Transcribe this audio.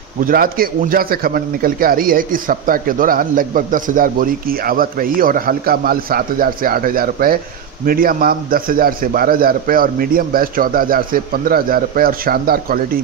गुजरात के ऊंझा से खबर निकल के आ रही है कि सप्ताह के दौरान लगभग 10,000 बोरी की आवक रही और हल्का माल 7,000 से 8,000 रुपये, मीडियम माल 10,000 से 12,000 रुपये और मीडियम बेस्ट 14,000 से 15,000 रुपये और शानदार क्वालिटी।